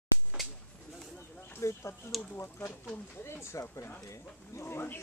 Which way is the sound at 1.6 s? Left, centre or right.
Left.